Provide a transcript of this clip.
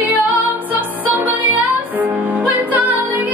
The arms of somebody else. Well, darling.